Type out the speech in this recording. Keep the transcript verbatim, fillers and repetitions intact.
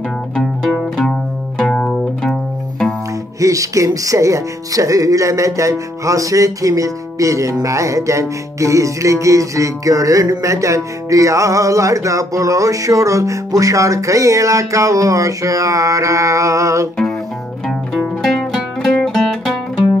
Hiç kimseye söylemeden, hasretimiz bilinmeden, gizli gizli görünmeden, rüyalarda buluşuruz, bu şarkıyla kavuşuruz.